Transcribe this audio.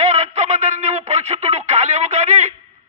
రక్తమందని నీవు పరిశుద్ధుడు కాలేవు గాని.